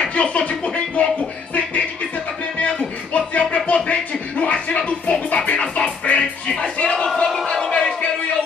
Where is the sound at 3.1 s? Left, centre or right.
Left.